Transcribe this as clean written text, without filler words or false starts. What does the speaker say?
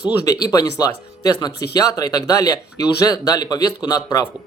Службе, и понеслась. Тест на психиатра и так далее, и уже дали повестку на отправку.